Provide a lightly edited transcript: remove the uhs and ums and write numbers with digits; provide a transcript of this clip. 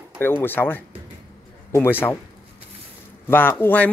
Đây là U16 này. U16 và U20.